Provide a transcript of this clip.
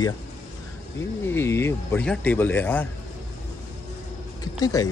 ये बढ़िया टेबल है यार, कितने का है?